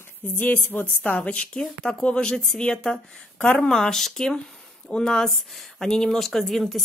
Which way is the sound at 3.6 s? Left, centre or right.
Centre.